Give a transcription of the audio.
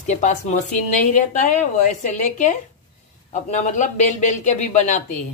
इसके पास मशीन नहीं रहता है, वो ऐसे लेके अपना मतलब बेल बेल के भी बनाती है।